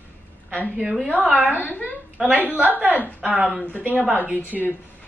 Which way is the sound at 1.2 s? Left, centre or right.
Right.